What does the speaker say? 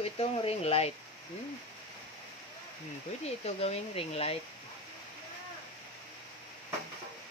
Itong ring light. Pwede ito gawing ring light.